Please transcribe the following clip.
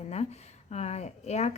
ಯಾಕೆ.